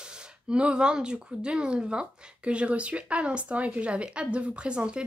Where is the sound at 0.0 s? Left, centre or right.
Centre.